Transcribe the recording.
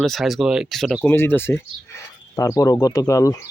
সাইজগুলো কিছুটা কমে যেতেছে। তারপরও গতকাল।